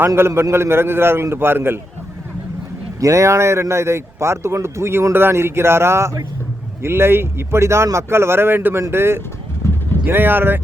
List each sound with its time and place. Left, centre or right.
0.2 s speech: right
3.0 s speech: right